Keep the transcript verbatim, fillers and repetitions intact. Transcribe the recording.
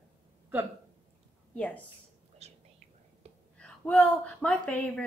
Good. Yes. What's your favorite? Well, my favorite.